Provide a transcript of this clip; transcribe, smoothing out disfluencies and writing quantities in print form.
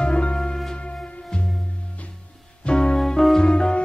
(no speech)